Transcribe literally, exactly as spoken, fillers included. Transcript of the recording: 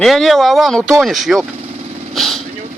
Не-не, Вован, утонешь, ёпт.